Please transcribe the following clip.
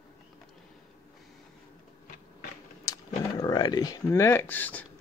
Alrighty, next.